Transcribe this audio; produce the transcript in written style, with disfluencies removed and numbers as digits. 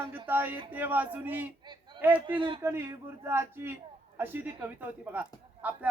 सांगता येते वाजुनी येतील हिरकणी बुरुजाची, अशी ती कविता होती बघा आपल्या.